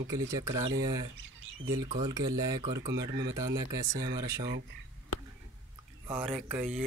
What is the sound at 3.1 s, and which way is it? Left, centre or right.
Speech, right.